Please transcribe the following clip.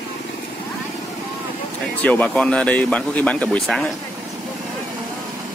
Đấy, chiều bà con ra đây bán, có khi bán cả buổi sáng đấy.